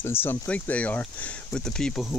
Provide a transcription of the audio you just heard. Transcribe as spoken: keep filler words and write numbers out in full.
Than some think they are with the people who